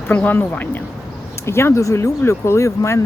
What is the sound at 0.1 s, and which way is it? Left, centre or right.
A woman's voice, left.